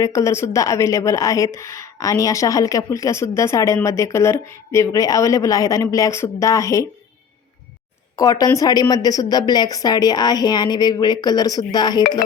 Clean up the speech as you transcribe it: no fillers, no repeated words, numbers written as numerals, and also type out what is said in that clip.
कलरसुद्धा अवेलेबल आहेत आणि अशा हलक्या फुलक्यासुद्धा साड्यांमध्ये कलर वेगवेगळे अवेलेबल आहेत आणि ब्लॅकसुद्धा आहे. कॉटन साडीमध्ये सुद्धा ब्लॅक साडी आहे आणि वेगवेगळे कलरसुद्धा आहेत.